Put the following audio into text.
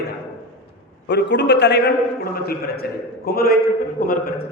ஒரு குடும்ப தலைவன் குடும்பத்தில் பிரச்சனை, குமர் வைத்திருப்பவன் குமர் பிரச்சனை.